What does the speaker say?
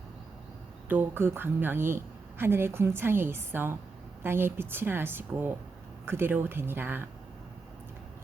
또 그 광명이 하늘의 궁창에 있어 땅에 비치라 하시고 그대로 되니라.